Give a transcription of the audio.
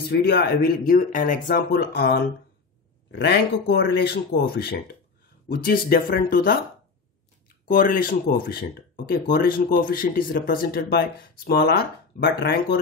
This video I will give an example on rank correlation coefficient, which is different to the correlation coefficient. Okay, correlation coefficient is represented by small r, but rank